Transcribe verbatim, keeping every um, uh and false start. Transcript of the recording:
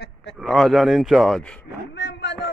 Large and in charge. Remember.